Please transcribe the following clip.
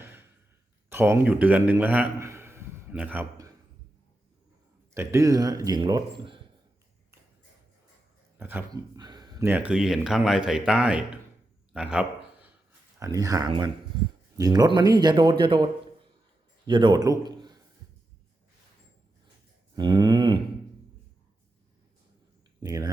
ท้องอยู่เดือนหนึ่งแล้วฮะ นะครับ แต่ดื้อฮะหญิงรถ นะครับ เนี่ยคือเห็นข้างลายใส่ใต้ นะครับ อันนี้หางมัน หญิงรถมานี่อย่าโดดอย่าโดด อย่าโดดลูก นี่นะ